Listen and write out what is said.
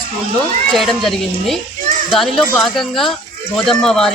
స్కూల్లో చేయడం జరిగింది. దానిలో భాగంగా గోదమ్మ వారి.